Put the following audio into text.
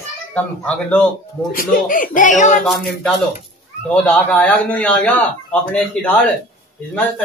तुम हग लो, मूत लो, और काम निपटा लो। धो धा के आया कि नहीं आ गया अपने इसकी ढाल इसमें।